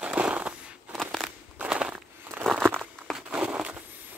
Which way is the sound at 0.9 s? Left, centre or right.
Centre.